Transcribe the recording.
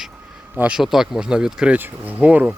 Аж отак можна відкрити вгору.